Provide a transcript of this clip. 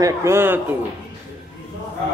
Recanto.